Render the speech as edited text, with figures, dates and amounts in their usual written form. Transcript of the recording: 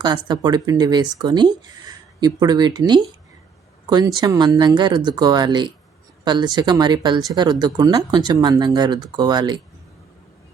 కాస్త పొడిపిండి వేసుకొని ఇప్పుడు వీటిని కొంచెం మందంగా రుద్దుకోవాలి. పలుచగా, మరీ పలుచగా రుద్దకుండా కొంచెం మందంగా రుద్దుకోవాలి.